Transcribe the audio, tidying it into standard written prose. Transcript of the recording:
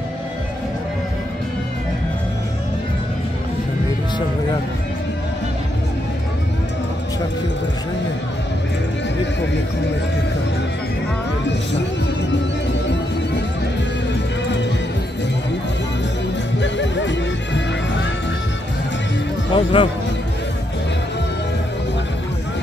Zamirisalo jako. Čak i udruženje likovnih umetnika Novi Sad. Pozdrav!